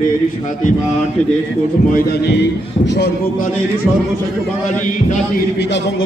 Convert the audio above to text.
7 March racecourse ময়দানে সর্বকালের সর্বশ্রেষ্ঠ বাঙালি জাতির পিতা।